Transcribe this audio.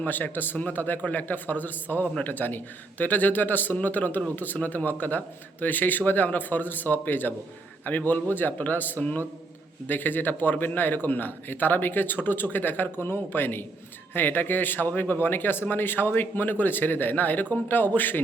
মাসে একটা সুন্নত আদায় করলে একটা ফরজের সওয়াব আমরা এটা জানি। তো এটা যেহেতু একটা সুন্নতের অন্তর্ভুক্ত, সুন্নতে মুআক্কাদা, তো সেই সুবাদে আমরা ফরজের সওয়াব পেয়ে যাব। আমি বলবো যে আপনারা সুন্নত দেখে যে এটা পড়বেন না এরকম না, এই তারাবিকে ছোট চোখে দেখার কোনো উপায় নেই। হ্যাঁ, এটাকে স্বাভাবিকভাবে অনেকে আছে মানে স্বাভাবিক মনে করে ছেড়ে দেয় না, এরকমটা অবশ্যই।